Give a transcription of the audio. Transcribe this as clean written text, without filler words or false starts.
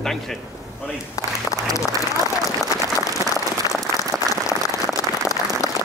Danke.